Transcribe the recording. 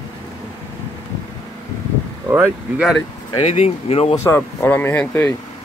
All right, you got it. Anything, you know what's up. Hola, mi gente.